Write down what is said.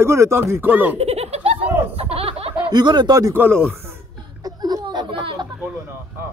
You go dey talk the color. You go dey talk the color. Color now. Ah.